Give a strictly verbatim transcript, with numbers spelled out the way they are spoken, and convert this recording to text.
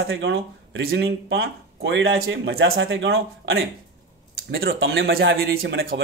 સાથે ગણો, રિઝનિંગ પણ કોયડા છે, મજા સાથે ગણો. અને મિત્રો, તમને મજા આવી રહી છે મને ખબર.